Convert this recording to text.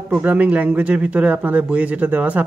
Programming ল্যাঙ্গুয়েজের ভিতরে আপনাদের বইয়ে যেটা দেওয়া আছে।